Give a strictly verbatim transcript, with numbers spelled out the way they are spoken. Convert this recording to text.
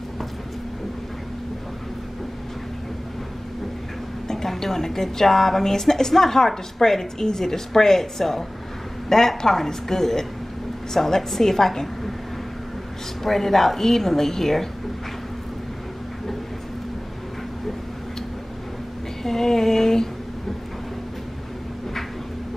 I think I'm doing a good job. I mean, it's not, it's not hard to spread. It's easy to spread, so that part is good. So let's see if I can spread it out evenly here. Okay.